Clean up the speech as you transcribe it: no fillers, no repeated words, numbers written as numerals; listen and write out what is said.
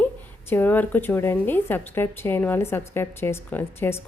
చివరి వరకు చూడండి. సబ్స్క్రైబ్ చేయని వాళ్ళు సబ్స్క్రైబ్ చేసుకో.